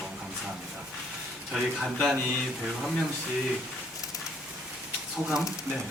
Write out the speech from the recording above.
너무 감사합니다. 저희 간단히 배우 한 명씩 소감? 네.